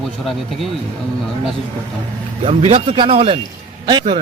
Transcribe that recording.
বছর আগে থেকেই মেসেজ করতাম। বিরক্ত কেন হলেন?